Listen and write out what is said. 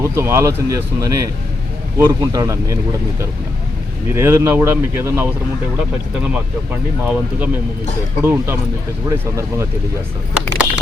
ప్రభుత్వం ఆలోచన చేస్తుందని కోరుకుంటున్నాను నేను కూడా మీ తరఫున. మీరు ఏదన్నా కూడా మీకు ఏదన్నా అవసరం ఉంటే కూడా ఖచ్చితంగా మాకు చెప్పండి. మా వంతుగా మేము మీకు ఎప్పుడూ ఉంటామని చెప్పేసి కూడా ఈ సందర్భంగా తెలియజేస్తాను.